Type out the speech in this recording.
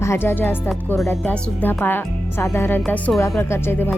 भाज्या ज्या असतात कोरड्या त्यासुद्धा साधारणतः 16 प्रकारच्या इथे भाज्या.